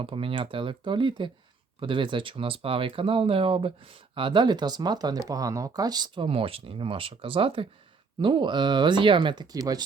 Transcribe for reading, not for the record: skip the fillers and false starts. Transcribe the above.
Поміняти електроліти, подивитися, чи у нас правий канал не робить. А далі трансформатор непоганого качества, мощний, нема що казати. Ну, роз'єми такі, бачите.